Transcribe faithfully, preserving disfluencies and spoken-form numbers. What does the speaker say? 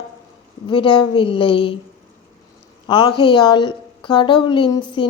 விடவில்லை. ஆகையால் கடவுளின்.